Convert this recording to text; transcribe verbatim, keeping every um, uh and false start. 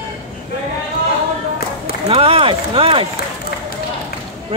Nice, nice.